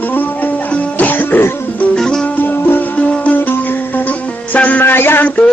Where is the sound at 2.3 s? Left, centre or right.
Left.